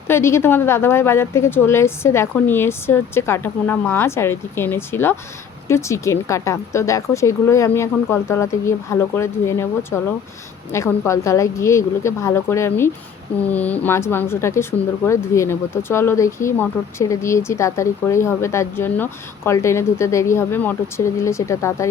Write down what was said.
তো এদিকে তোমাদের দাদাভাই বাজার থেকে চলে এসছে, দেখো নিয়ে এসছে হচ্ছে কাটাপোনা মাছ, আর এদিকে এনেছিল একটু চিকেন কাটা। তো দেখো সেগুলোই আমি এখন কলতলাতে গিয়ে ভালো করে ধুয়ে নেব। চলো এখন কলতলায় গিয়ে এগুলোকে ভালো করে আমি মাছ মাংসটাকে সুন্দর করে ধুয়ে নেব। তো চলো দেখি, মোটর ছেড়ে দিয়েছি, তাড়াতাড়ি করেই হবে, তার জন্য কল টেনে ধুতে দেরি হবে, মোটর ছেড়ে দিলে সেটা তাড়াতাড়ি।